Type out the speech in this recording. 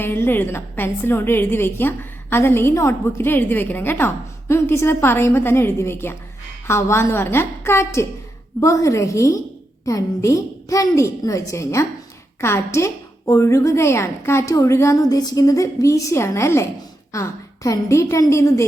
മേളിൽ എഴുതണം. പെൻസിൽ കൊണ്ട് എഴുതി വെക്കുക, അതല്ലെങ്കിൽ നോട്ട്ബുക്കിൽ എഴുതി വെക്കണം കേട്ടോ. ടീച്ചർ പറയുമ്പോൾ തന്നെ എഴുതി വെക്കുക. ഹവ എന്ന് പറഞ്ഞാൽ കാറ്റ്. ബഹ്റഹി ടണ്ടി ടണ്ടി എന്ന് വെച്ച് കഴിഞ്ഞാൽ കാറ്റ് ഒഴുകുകയാണ്. കാറ്റ് ഒഴുകുക എന്ന് ഉദ്ദേശിക്കുന്നത് വീശുകയാണ് അല്ലേ? ആ ഠണ്ടി ഠണ്ടി എന്ന്.